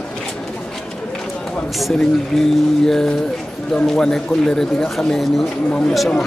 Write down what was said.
Sëriñ bi doon wane kóllëre bi nga xamee ni moom la Cheikh.